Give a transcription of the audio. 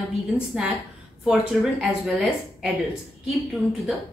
A vegan snack for children as well as adults. Keep tuned to the